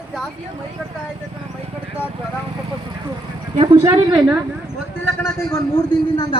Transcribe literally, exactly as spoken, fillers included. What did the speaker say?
ಜಾಸ್ತಿ ಮೈ ಕಡ್ತಾ ಐತೆ ಕಣ, ಮೈ ಕಡ್ತಾ, ಜ್ವರ, ಒಂದ್ ಸ್ವಲ್ಪ ಸುಸ್ತು. ಯಾಕೆ, ಹುಷಾರಿಲ್ವೇನೋ? ಗೊತ್ತಿಲ್ಲ ಕಣಕ್ಕ, ಈಗ ಒಂದ್ ಮೂರ್ ದಿನದಿಂದ ನಂಗೆ.